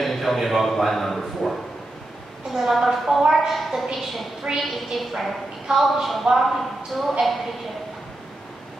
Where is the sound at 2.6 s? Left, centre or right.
Centre.